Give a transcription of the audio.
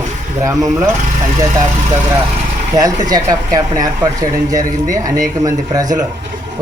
గ్రామంలో పంచాయతీ ఆఫీస్ దగ్గర health checkup క్యాంప్ని ఏర్పాటు చేయడం జరిగింది. అనేక మంది ప్రజలు.